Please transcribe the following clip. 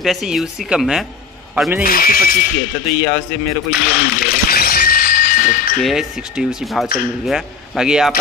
वैसे यूसी कम है और मैंने यूसी परचेज किया था, तो यहाँ से मेरे को ये मिल जाएगा। Okay, 60 UC voucher मिल गया। बाकी यहाँ।